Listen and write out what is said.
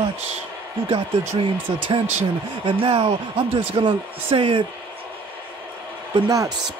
Much. You got the Dream's attention, and now I'm just gonna say it, but not.